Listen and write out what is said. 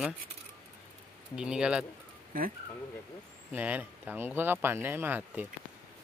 ගිනි ගලත් ඈ? නෑ නෑ, තංගුව කපන්නේ නෑ මහත්තයා.